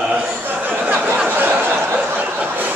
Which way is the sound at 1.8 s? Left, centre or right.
Right.